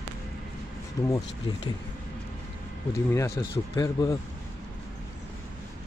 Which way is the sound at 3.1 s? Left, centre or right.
Centre.